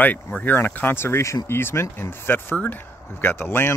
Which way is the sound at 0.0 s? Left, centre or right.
Centre.